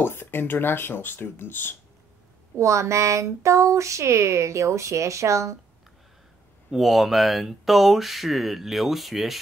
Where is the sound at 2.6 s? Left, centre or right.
Right.